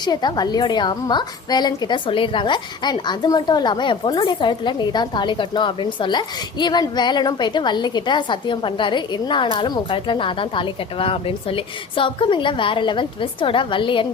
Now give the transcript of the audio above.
விஷயத்த வள்ளியோடைய அம்மா வேலன் கிட்ட சொல்லிடுறாங்க. அண்ட் அது மட்டும் இல்லாமல் என் பொண்ணுடைய கழுத்துல நீ தான் தாலி கட்டணும் அப்படின்னு சொல்ல ஈவன் வேலனும் போயிட்டு வள்ளி கிட்ட சத்தியம் பண்றாரு, என்ன ஆனாலும் உன் கழுத்துல நான் தான் தாலி கட்டுவேன் அப்படின்னு சொல்லி. ஸோ அப்கமிங்ல வேற லெவல் ட்விஸ்டோட வள்ளி அண்ட்